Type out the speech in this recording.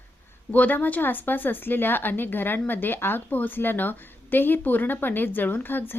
गोदामाच्या आसपास असलेल्या अनेक घरांमध्ये आग पोहोचल्यानं तेही पूर्णपणे जळून खाक झाले.